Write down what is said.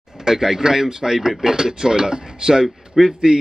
Okay, Graham's favourite bit, the toilet. So with the